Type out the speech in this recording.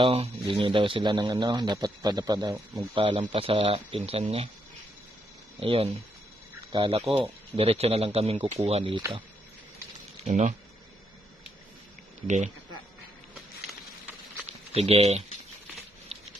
Hingi daw sila ng ano, dapat pa daw magpaalam pa sa pinsan niya. Ayun. Kala ko, diretso na lang kaming kukuha dito. Ano? Sige. Sige.